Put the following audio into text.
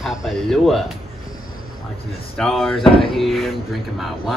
Kapalua. Watching the stars out here. I'm drinking my wine.